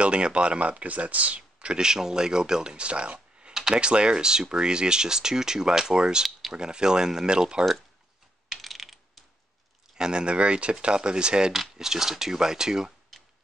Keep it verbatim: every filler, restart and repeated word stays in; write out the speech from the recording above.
Building it bottom up because that's traditional Lego building style. Next layer is super easy. It's just two two by fours. We're gonna fill in the middle part. And then the very tip top of his head is just a two by two.